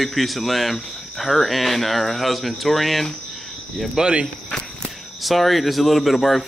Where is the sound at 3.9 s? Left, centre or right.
Right.